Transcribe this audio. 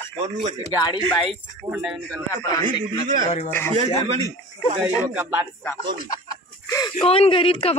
ଗାଡ଼ି, bike, Honda unicorn. ଆପଣ गरीबों का बादशाह। कौन गरीब का?